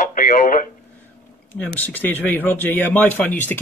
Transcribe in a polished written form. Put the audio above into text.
Be over. M6HV, Roger. Yeah, my fan used to